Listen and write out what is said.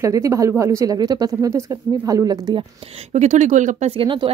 लग रही थी, भालू भालू सी लग रही थी। तो प्रथम ने तो इसका नाम ही भालू लग दिया, क्योंकि थोड़ी गोलगप्पा सी है ना, तो।